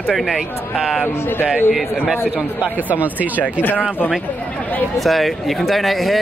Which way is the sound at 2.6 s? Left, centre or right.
Right.